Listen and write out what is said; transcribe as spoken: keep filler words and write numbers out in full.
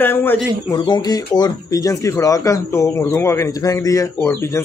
Time हुआ है जी मुर्गों की और पिजन्स की खुराक का, तो मुर्गों को आके नीचे फेंक दी है और पिजन्स।